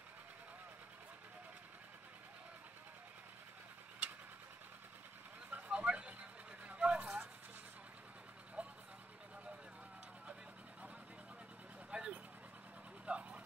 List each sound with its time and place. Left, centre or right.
5.5 s a sound: right
6.7 s vehicle: right
8.6 s vehicle: right
11.9 s vehicle: right